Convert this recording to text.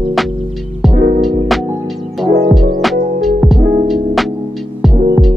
(no speech)